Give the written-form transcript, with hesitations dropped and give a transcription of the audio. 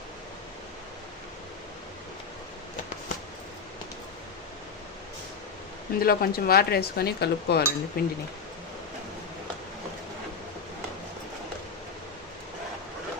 ఇందులో కొంచెం వాటర్ వేసుకొని కలుపుకోవాలండి పిండిని.